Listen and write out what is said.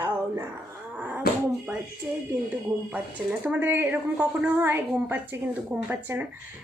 না, ঘুম পাচ্ছে কিন্তু ঘুম পাচ্ছে না। তোমাদের এরকম কখনো হয়, ঘুম পাচ্ছে কিন্তু ঘুম পাচ্ছে না?